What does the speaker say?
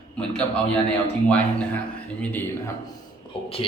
เหมือนกับเอายาแนวทิ้งไว้นะฮะอันนี้ไม่ดีนะครับ โอเค